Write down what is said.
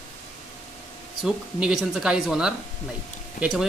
चूक निगेशनचं काहीच होणार नाही याच्यामध्ये.